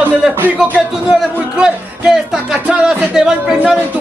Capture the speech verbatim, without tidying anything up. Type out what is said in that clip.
Te lo explico que tú no eres muy cruel, que esta cachada se te va a impregnar en tu